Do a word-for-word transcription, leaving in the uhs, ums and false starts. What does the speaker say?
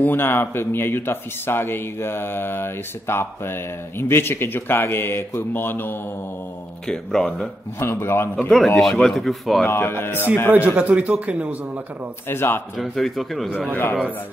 Una per- mi aiuta a fissare il, eh, il setup, eh, invece che giocare quel mono. Che? Bron? Mono Bron. che Ma Bron è dieci odio. Volte più forte. No, eh, a me Sì, però i giocatori token usano la carrozza. Esatto. I giocatori token usano la Esatto, carrozza.